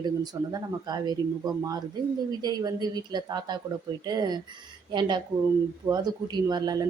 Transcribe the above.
சொன்னதான் நம்ம காவேரி முகம் மாறுது. இங்கே விஜய் வந்து வீட்டில் தாத்தா கூட போயிட்டு ஏன்டா இப்போவாது கூட்டின்னு வரலாம்ல.